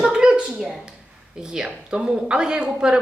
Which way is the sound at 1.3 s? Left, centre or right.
Centre.